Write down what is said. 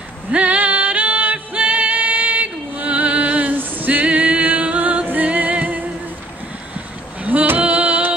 That our flag was still there. Oh.